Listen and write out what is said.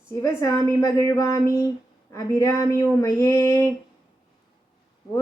சிவசாமி மகிழ்வாமி அபிராமி உமையே.